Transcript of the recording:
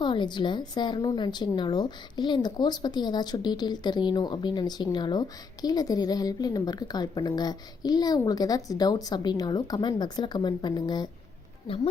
காலேஜில் சேரணும்னு நினச்சிங்கனாலோ, இல்லை இந்த கோர்ஸ் பற்றி ஏதாச்சும் டீட்டெயில் தெரியணும் அப்படின்னு நினச்சிங்கனாலோ, கீழே தெரிகிற ஹெல்ப்லைன் நம்பருக்கு கால் பண்ணுங்கள். இல்லை உங்களுக்கு ஏதாச்சும் டவுட்ஸ் அப்படின்னாலும் கமெண்ட் பாக்ஸில் கமெண்ட் பண்ணுங்கள். நம்ம.